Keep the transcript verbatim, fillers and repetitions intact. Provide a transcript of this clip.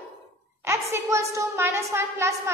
X equals to minus one plus.